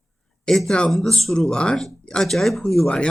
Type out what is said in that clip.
Etrafında suru var. Acayip huyu var.